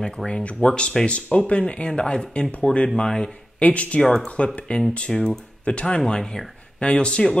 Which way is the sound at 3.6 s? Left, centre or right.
Left.